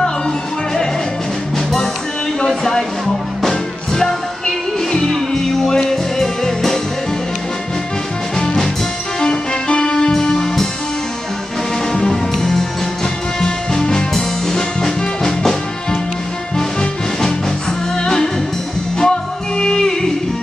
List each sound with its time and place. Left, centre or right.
2.4 s a sound: centre
3.4 s music: centre
9.2 s music: centre
11.9 s music: centre
17.9 s music: centre